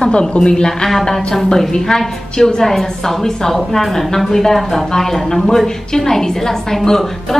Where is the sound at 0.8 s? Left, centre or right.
Centre.